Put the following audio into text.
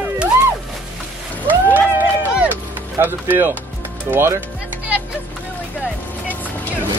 How's it feel? The water? It feels really good. It's beautiful.